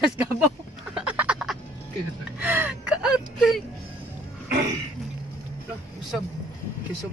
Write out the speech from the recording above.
Kabaw. Kaate. Lah, usab. Kisab.